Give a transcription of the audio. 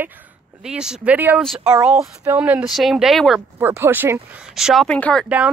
These videos are all filmed in the same day. We're pushing shopping cart down.